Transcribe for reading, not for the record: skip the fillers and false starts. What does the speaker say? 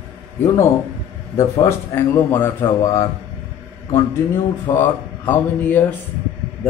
You know, the first Anglo-Maratha War continued for how many years? The